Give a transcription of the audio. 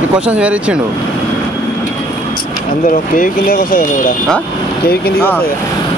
ఈ క్వశ్చన్స్ వేరే ఇచ్చిండు. అందరూ కేవీ కిందకి వస్తాయి కదా కూడా. కేవీ కిందకి వస్తాయి.